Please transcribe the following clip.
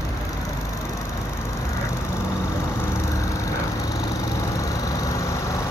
(no speech)